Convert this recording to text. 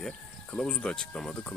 Kılavuzu da açıklamadı.